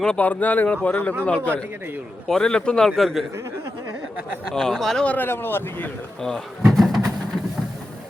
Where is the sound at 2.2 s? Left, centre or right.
Centre.